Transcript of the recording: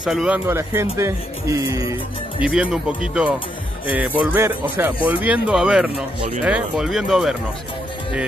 Saludando a la gente y viendo un poquito, volver, o sea, volviendo a vernos, volviendo a vernos.